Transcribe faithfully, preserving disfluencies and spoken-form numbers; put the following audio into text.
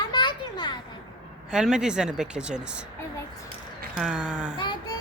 Helme teyzeni bekleyeceksiniz. Evet. Ha. Ben de.